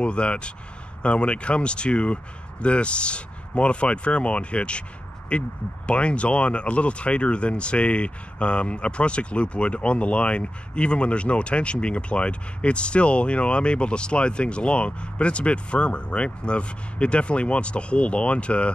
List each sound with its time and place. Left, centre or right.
0.0 s speech: left